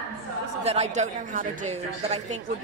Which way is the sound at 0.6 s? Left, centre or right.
Right.